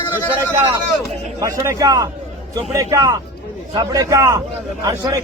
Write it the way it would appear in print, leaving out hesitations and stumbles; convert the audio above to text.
200 টাকা, 500 টাকা, 24 টাকা, 7 টাকা, 800।